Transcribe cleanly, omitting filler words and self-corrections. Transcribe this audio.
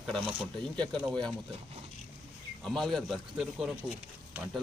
అక్కడ అమ్మకుంటే ఇంకెక్కడ పోయి అమ్ముతారు? అమ్మాలి కదా, బతుకుతారు కొరకు పంటలు.